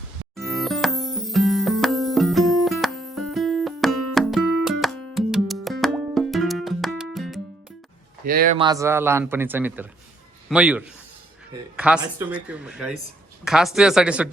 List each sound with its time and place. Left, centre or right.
0.3 s music: centre
8.2 s speech: right
8.5 s speech: centre